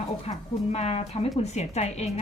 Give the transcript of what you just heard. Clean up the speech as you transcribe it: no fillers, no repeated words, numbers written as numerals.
อกหักคุณมาทำให้คุณเสียใจเอง